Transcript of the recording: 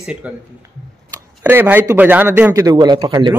Set कर देती। अरे भाई तू बजा ना दे, हमके दे वाला पकड़ ले।